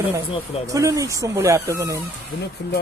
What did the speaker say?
Xizmat qiladi. Puli necha so'm bo'lyapti buni endi? Buni pullar.